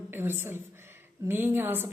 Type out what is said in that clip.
Yourself. நீங்கள் ஆசை.